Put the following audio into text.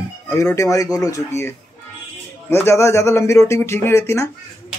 अभी रोटी हमारी गोल हो चुकी है। मतलब ज़्यादा ज़्यादा लंबी रोटी भी ठीक नहीं रहती ना।